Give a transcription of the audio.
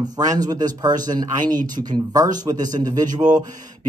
Friends with this person. I need to converse with this individual.